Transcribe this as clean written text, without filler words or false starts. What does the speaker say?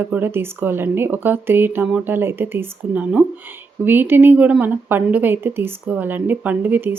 కూడా తీసుకోవాలండి. ఒక 3 టమోటాలు అయితే తీసుకున్నాను. వీటిని కూడా మనం పండువి అయితే తీసుకోవాలండి. పండువి.